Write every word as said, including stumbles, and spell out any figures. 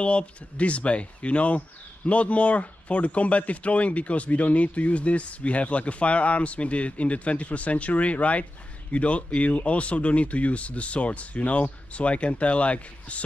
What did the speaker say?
Developed this way, you know, not more for the combative throwing, because we don't need to use this. We have like a firearms in the in the twenty-first century, right? You don't, you also don't need to use the swords, you know. So I can tell like.